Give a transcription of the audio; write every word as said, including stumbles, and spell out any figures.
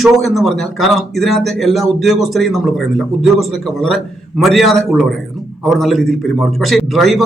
Show എന്ന് പറഞ്ഞാൽ, കാരണം ഇതിനകത്തെ എല്ലാ ഉദ്യോഗസ്ഥരെയും നമ്മൾ പറയുന്നില്ല, ഉദ്യോഗസ്ഥരൊക്കെ വളരെ മര്യാദ ഉള്ളവരായിരുന്നു, അവർ നല്ല രീതിയിൽ പെരുമാറി. പക്ഷേ ഡ്രൈവർ.